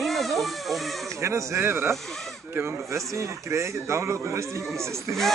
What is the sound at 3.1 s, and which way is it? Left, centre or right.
A man's voice, right.